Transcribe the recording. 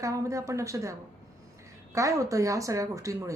कामामध्ये आपण लक्ष द्यावं. काय होतं ह्या सगळ्या गोष्टींमुळे?